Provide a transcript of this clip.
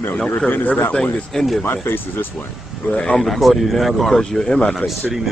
No, your event is that way. Everything that's in the event. My face is this way. Well, I'm recording you now because you're in my face.